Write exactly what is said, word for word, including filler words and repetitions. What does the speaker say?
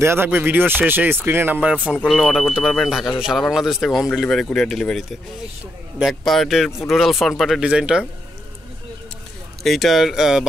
দেওয়া থাকবে ভিডিওর শেষে, স্ক্রিনে নাম্বারে ফোন করলে অর্ডার করতে পারবেন ঢাকা সহ সারা বাংলাদেশ থেকে home delivery, courier ডেলিভারিতে। ব্যাক পার্টের টোটাল ফ্রন্ট পার্টের ডিজাইনটা এইটার।